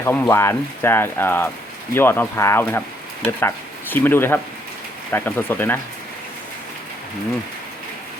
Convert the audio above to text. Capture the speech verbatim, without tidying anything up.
ความหวานจากเออยอดมะพร้าวนะครับ เดี๋ยวตักชิมมาดูเลยครับ ตักกันสดๆเลยนะ อืม